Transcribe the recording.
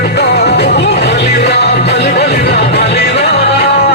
బలిరా బలి బలిరా బలిరా.